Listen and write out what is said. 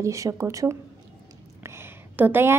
શકો છો. તો તૈયાર.